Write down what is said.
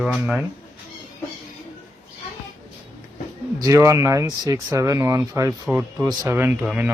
019 01967154272। আমি।